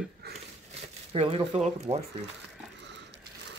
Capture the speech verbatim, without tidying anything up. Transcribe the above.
Here, let me go fill it up with water for you.